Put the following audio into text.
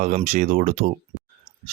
പാകം ചെയ്തു കൊടുത്തു.